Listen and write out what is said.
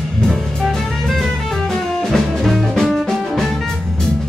(no speech)